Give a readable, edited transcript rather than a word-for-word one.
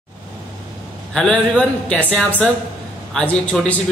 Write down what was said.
Hello everyone, कैसे हैं आप सब। आज एक छोटी सी